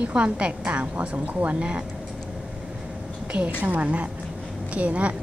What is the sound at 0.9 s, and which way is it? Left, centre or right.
Speech, right.